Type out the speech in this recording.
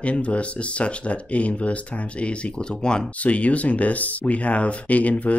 inverse is such that A inverse times A is equal to 1. So using this, we have A inverse